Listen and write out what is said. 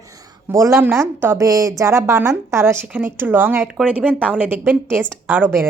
বললাম না, তবে যারা বানান তারা সেখানে একটু লং অ্যাড করে দিবেন, তাহলে দেখবেন টেস্ট আরও বেড়ে।